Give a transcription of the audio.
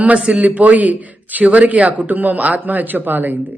సొమ్మసిల్లిపోయి చివరికి ఆ కుటుంబం ఆత్మహత్య పాలైంది.